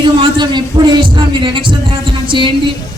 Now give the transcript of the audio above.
మీరు మాత్రం ఎప్పుడు వేసినా మీరు ఎలక్షన్ తర్వాత నాకు చేయండి.